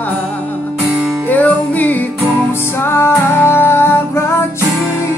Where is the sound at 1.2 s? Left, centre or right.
Left.